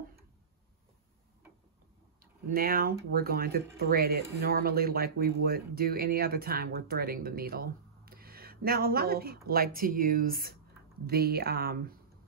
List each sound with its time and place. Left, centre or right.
2.5 s speech: right